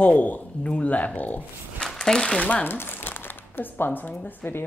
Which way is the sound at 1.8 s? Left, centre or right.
Centre.